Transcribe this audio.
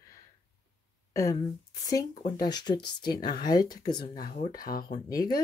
Zink unterstützt den Erhalt gesunder Haut, Haare und Nägel.